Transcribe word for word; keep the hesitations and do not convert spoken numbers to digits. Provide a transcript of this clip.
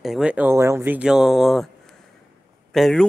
E questo è un video per.